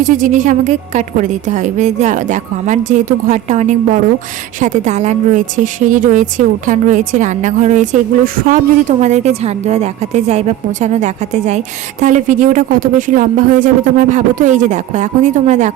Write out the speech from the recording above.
কিছু জিনিস আমাকে কাট করে দিতে হয়। এবারে দেখো আমার যেহেতু ঘরটা অনেক বড়, সাথে দালান রয়েছে, সিঁড়ি রয়েছে, উঠান রয়েছে, রান্নাঘর রয়েছে, এগুলো সব যদি তোমাদেরকে ঝাড় দেওয়া দেখাতে যাই বা পোছানো দেখাতে যাই তাহলে ভিডিওটা কত বেশি লম্বা হয়ে যাবে তোমরা ভাবো তো। এই যে দেখো এখনই তোমরা দেখো।